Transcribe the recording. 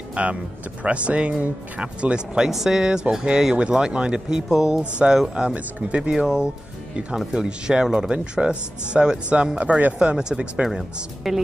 Depressing capitalist places. Well, here you're with like-minded people, so it's convivial. You kind of feel you share a lot of interests, so it's a very affirmative experience.